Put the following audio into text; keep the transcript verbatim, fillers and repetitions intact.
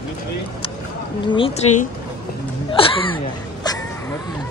Дмитрий. Дмитрий. Это не.